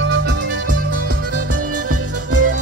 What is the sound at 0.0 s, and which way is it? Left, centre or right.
Music, right.